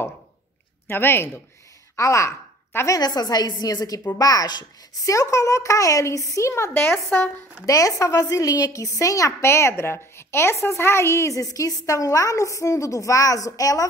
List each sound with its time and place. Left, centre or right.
0.8 s speech: left
2.0 s a woman's voice: left
2.9 s a woman's voice: left
5.0 s a woman's voice: left
7.1 s speech: left
7.6 s a woman's voice: left